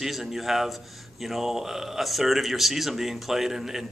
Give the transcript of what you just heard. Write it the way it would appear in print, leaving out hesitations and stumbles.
Season, you have, a third of your season being played in